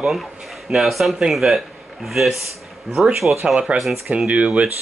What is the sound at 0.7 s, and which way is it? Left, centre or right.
Speech, centre.